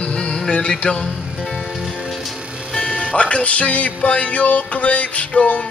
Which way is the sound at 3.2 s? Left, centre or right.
Left.